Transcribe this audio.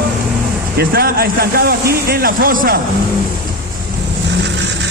Que está estancado aquí en la fosa.